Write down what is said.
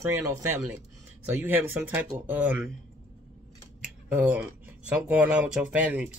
Friend or family. So you having some type of something going on with your family.